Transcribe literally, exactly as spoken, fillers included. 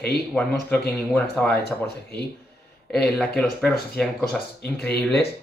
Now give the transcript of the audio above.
G I, o al menos creo que ninguna estaba hecha por C G I, en la que los perros hacían cosas increíbles.